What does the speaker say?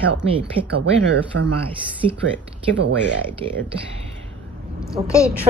Help me pick a winner for my secret giveaway I did. Okay,